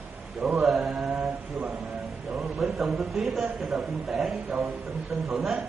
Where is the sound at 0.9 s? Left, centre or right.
Right.